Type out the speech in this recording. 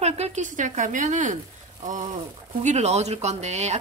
끓기 시작하면은 고기를 넣어줄 건데.